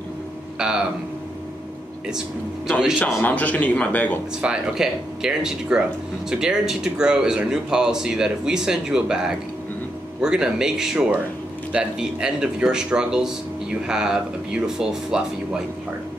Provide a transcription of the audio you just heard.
It's No, you tell them. I'm just going to eat my bagel. It's fine. Okay, Guaranteed to Grow. So Guaranteed to Grow is our new policy that if we send you a bag, we're going to make sure that at the end of your struggles, you have a beautiful, fluffy white part.